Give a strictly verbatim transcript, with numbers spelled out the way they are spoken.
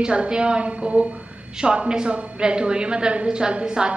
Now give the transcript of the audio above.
चलते हैं और इनको shortness of breath हो रही है, मतलब ऐसे चलते साथ।